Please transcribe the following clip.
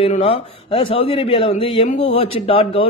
வேணும்னா, அதாவது சவுதி அரேபியாவில் வந்து moh.gov.